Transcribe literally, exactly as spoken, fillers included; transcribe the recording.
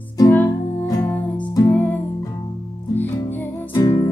God is here. His